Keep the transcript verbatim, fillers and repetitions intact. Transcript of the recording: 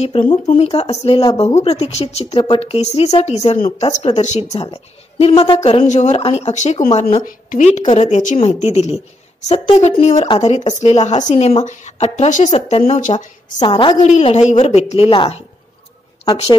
प्रमुख भूमिका असलेला बहुप्रतीक्षित चित्रपट केसरीचा टीझर नुकताच प्रदर्शित झालाय. निर्माता करण जोहर आणि अक्षय कुमारनं ट्विट करत याची माहिती दिली. सत्य घटनेवर आधारित असलेला हा सिनेमा अठराशे सत्त्याण्णवच्या सारागढी लढाईवर बेतलेला आहे. अक्षय.